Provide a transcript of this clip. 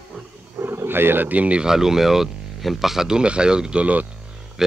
הילדים נבהלו מאוד, הם פחדו מחיות גדולות.